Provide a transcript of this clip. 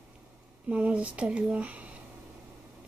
Mama zostawiła.